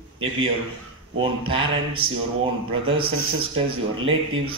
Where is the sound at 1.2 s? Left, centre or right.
Centre.